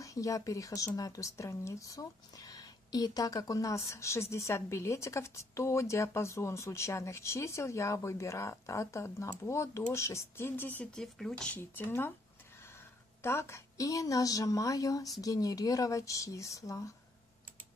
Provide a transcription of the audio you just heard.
Я перехожу на эту страницу. И так как у нас 60 билетиков, то диапазон случайных чисел я выбираю от 1 до 60 включительно. Так, и нажимаю «Сгенерировать числа».